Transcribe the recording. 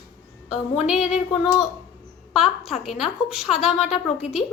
মনে এদের কোনো পাপ থাকে না, খুব সাদামাটা প্রকৃতির।